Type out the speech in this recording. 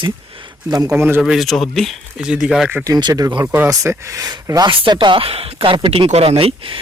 দাম কমানো যাবে। এই যে চৌহদ্দি, এই যে এদিকে আর একটা টিন শেডের ঘর করা আছে। রাস্তাটা কার্পেটিং করা নাই।